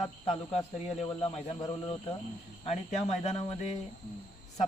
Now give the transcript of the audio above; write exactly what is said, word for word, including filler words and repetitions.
तालुकास्तरीय लेवलला मैदान भरवलं होतं आणि त्या मैदानामध्ये.